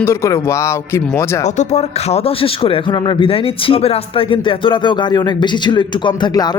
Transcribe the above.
সুন্দর করে, ওয়াও কি মজা। অতঃপর খাওয়া দাওয়া শেষ করে এখন আমরা বিদায় নিচ্ছি। তবে রাস্তায় কিন্তু এত রাতেও গাড়ি অনেক বেশি ছিল, একটু কম থাকলে আরো।